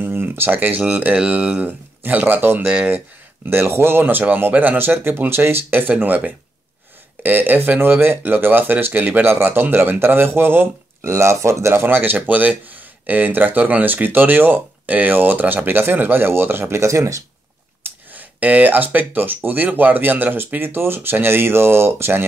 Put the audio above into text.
Saquéis el ratón del juego, no se va a mover a no ser que pulséis F9. F9 lo que va a hacer es que libera el ratón de la ventana de juego de la forma que se puede interactuar con el escritorio o otras aplicaciones, vaya, u otras aplicaciones. Aspectos. Udyr, guardián de los espíritus, se ha añadido.